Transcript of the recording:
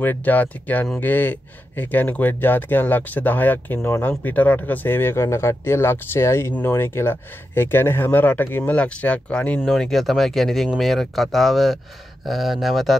කුවේට් ජාතිකයන්ගේ, ඒ කියන්නේ කුවේට් ජාතිකයන් ලක්ෂ 10ක් ඉන්නවා නම් පිට රටක සේවය කරන කට්ටිය ලක්ෂයයි ඉන්න ඕනේ කියලා. ඒ කියන්නේ හැම රටකින්ම ලක්ෂයක් ගානේ ඉන්න ඕනේ කියලා තමයි කියන්නේ. ඉතින් මේ කතාව නැවතත්.